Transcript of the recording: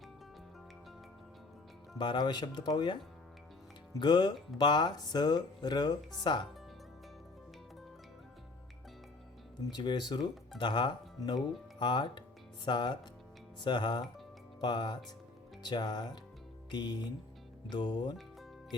12वा शब्द पाहूया. ग बा स र सा. तुमची वेळ सुरू. 10, 9, 8, 7, 6, 5, 4, 3, 2.